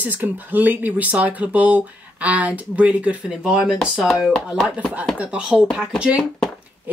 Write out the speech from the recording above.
This is completely recyclable and really good for the environment. So I like the fact that the whole packaging